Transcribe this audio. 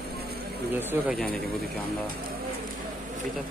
Egasi yo'q ekan lekin bu do'konda. Bitta.